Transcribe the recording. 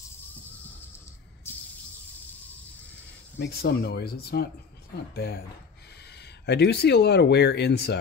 Makes some noise. It's not bad. I do see a lot of wear inside.